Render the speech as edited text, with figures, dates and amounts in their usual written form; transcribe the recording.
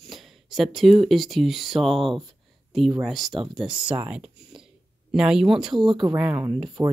Step 2 is to solve the rest of this side. Now you want to look around for